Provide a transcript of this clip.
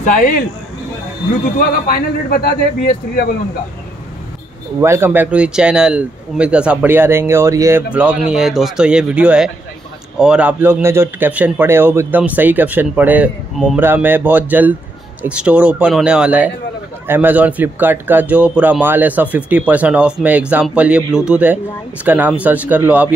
साहिल, Bluetooth का final rate बता दे BS311 का। Welcome back to the channel. उम्मीद का सब बढ़िया रहेंगे। और ये व्लॉग नहीं है दोस्तों, ये वीडियो है। और आप लोग ने जो कैप्शन पढ़े वो एकदम सही कैप्शन पढ़े। मुंब्रा में बहुत जल्द एक स्टोर ओपन होने वाला है। अमेज़ॉन फ्लिपकार्ट का जो पूरा माल है सब 50% ऑफ में। एग्जांपल ये ब्लूटूथ है, इसका नाम सर्च कर लो आप।